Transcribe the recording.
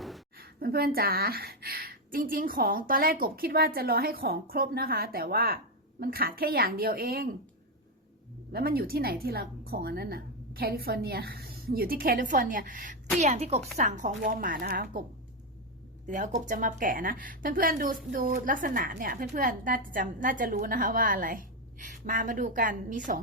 เพื่อนๆจ๋า จริง ๆ ของตอนแรกกบคิดว่าจะรอให้ของครบนะคะ แต่ว่ามันขาดแค่อย่างเดียวเอง แล้วมันอยู่ที่ไหนที่ละของอันนั้นอะแคลิฟอร์เนีย อยู่ที่แคลิฟอร์เนีย ที่อย่างที่กบสั่งของวอลมาร์ทนะคะ กบ เดี๋ยวกบจะมาแกะนะ เพื่อนๆดูดูลักษณะเนี่ย เพื่อนๆน่าจะรู้นะคะว่าอะไร มาดูกันมีสอง